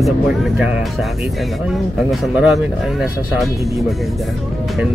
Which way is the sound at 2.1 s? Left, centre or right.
Centre.